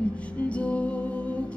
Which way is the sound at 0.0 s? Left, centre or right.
Centre.